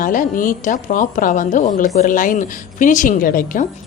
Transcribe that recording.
நீட்டாக ப்ராப்பராக வந்து உங்களுக்கு ஒரு லைன் ஃபினிஷிங் கிடைக்கும்.